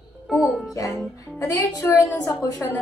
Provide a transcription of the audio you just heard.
Oh, yan. Ito yung itsura nun sa cushion na